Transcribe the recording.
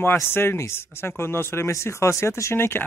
مؤثر نیست. اصلا کندانسور مسی خاصیتش اینه که.